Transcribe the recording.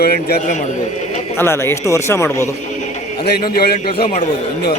ಏಳೆಂಟು ಜಾತ್ರೆ ಮಾಡ್ಬೋದು. ಅಲ್ಲ ಅಲ್ಲ, ಎಷ್ಟು ವರ್ಷ ಮಾಡ್ಬೋದು? ಅದೇ ಇನ್ನೊಂದು 7-8 ವರ್ಷ ಮಾಡ್ಬೋದು ಇನ್ನು.